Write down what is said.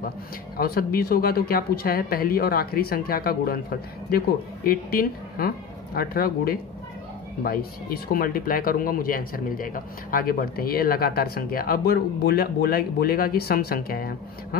औसत 20 होगा तो क्या पूछा है, पहली और आखिरी संख्या का गुणनफल। देखो 18, हाँ 18 गुणे 22, इसको मल्टीप्लाई करूंगा मुझे आंसर मिल जाएगा। आगे बढ़ते हैं, ये लगातार संख्या। अब बोलेगा कि सम संख्या है, हाँ।